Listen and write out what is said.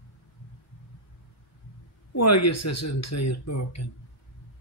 Well, I guess I shouldn't say it's broken.